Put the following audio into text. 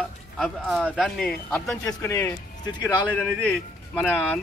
దాన్ని అర్థం చేసుకునే స్థితికి రాలేదనేది మన.